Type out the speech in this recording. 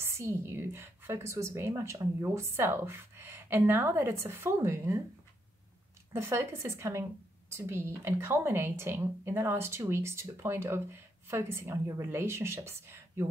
See you. Focus was very much on yourself. And now that it's a full moon, the focus is coming to be and culminating in the last 2 weeks to the point of focusing on your relationships, your